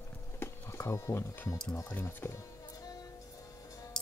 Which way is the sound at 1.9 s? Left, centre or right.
Left.